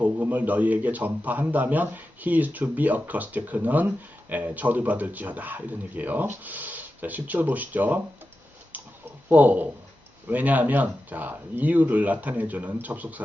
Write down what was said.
복음을 너희에게 전파한다면 he is to be accursed. 그는 저주받을지어다. 이런 얘기예요. 자, 10절 보시죠. For 왜냐하면, 자, 이유를 나타내주는 접속사.